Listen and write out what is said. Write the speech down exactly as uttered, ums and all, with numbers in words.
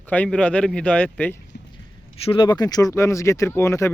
Kayınbiraderim Hidayet Bey. Şurada bakın, çocuklarınızı getirip oynatabilirsiniz.